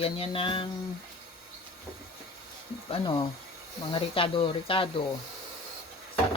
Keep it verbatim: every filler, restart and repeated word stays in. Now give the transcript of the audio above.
Yan yan ng ano, mga rikado-rikado.